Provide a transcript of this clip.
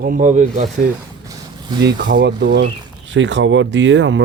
এরকমভাবে গাছে যেই খাবার দেওয়ার সেই খাবার দিয়ে আমরা।